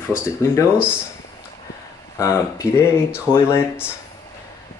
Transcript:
Frosted windows, bidet, toilet.